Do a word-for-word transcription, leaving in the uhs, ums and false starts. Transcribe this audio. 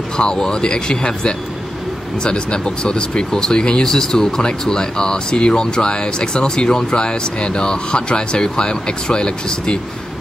Power, they actually have that inside this netbook, so this is pretty cool. So you can use this to connect to like uh, C D ROM drives, external C D ROM drives, and uh, hard drives that require extra electricity.